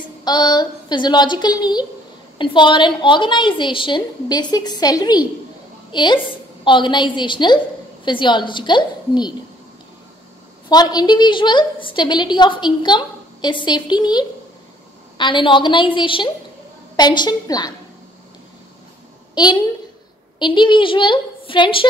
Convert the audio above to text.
A physiological need, and for an organization, basic salary is organizational physiological need. For individual, stability of income is safety need, and in organization, pension plan. In individual, friendship.